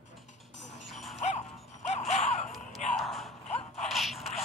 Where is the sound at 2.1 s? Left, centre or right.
Left.